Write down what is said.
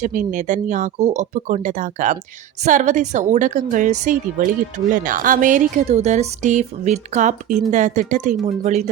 Netanyahu ஒப்புக்கொண்டதாக சர்வதேச ஊடகங்கள் செய்தி வெளியிட்டுள்ளன. அமெரிக்க தூதர் ஸ்டீவ் விட்காப் இந்த திட்டத்தை முன்மொழிந்த.